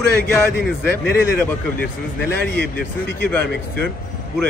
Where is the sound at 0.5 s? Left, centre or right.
Left.